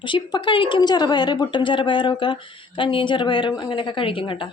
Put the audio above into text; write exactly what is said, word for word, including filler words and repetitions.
പക്ഷെ ഇപ്പം കഴിക്കും ചെറുപയർ, പുട്ടും ചെറുപയറും ഒക്കെ, കഞ്ഞിയും ചെറുപയറും അങ്ങനെയൊക്കെ കഴിക്കും കേട്ടോ.